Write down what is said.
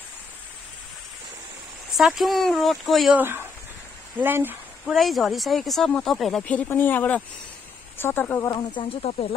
साक्योङ रोडको यो ल्यान्ड पुरै झरिसकेको छ। म तपाईँहरूलाई फेरि पनि यहाँबाट सतर्क गराउन चाहन्छु तपाईँहरूलाई।